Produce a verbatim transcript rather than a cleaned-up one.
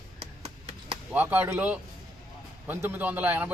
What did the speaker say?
వాకాడులో పంతొమ్మిది వందల ఎనభై.